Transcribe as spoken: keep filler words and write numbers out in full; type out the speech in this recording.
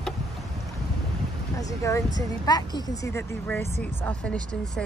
As we go into the back, you can see that the rear seats are finished in the same